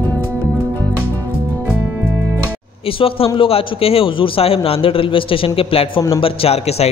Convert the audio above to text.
इस वक्त हम लोग आ चुके हैं हुजूर साहिब नांदेड़ रेलवे स्टेशन के प्लेटफॉर्म नंबर 4 के साइड।